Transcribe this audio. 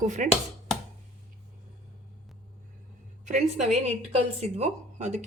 Friends, ನಾವೇನು ಹಿಟ್ಟು ಕಲಸಿದ್ವೋ ಅದಕ್ಕೆ.